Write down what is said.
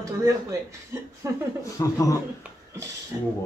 Attendez après. Bon.